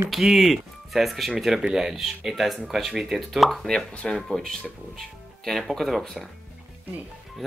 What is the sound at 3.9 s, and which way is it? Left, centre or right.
Speech, left.